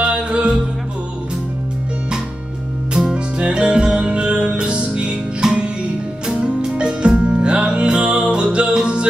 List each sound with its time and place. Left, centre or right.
0.0 s music: right
2.9 s music: centre
5.4 s music: centre